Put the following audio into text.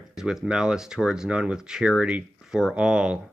With malice towards none, with charity for all.